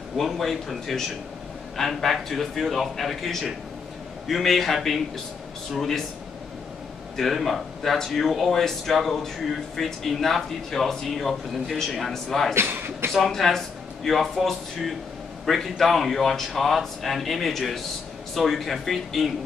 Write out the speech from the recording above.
One-way presentation. And back to the field of education. You may have been through this dilemma that you always struggle to fit enough details in your presentation and slides. Sometimes you are forced to break it down your charts and images so you can fit in.